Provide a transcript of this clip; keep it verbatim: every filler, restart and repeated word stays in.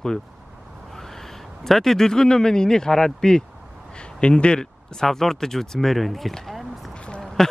Юу. За, тэгээ Дөлгөөнөө маань энийг хараад би энэ дээр савлуурдаж үзмээр байна гэд. Амар.